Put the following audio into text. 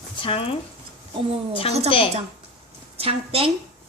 장. 어머, 장땡. 화장. 장땡.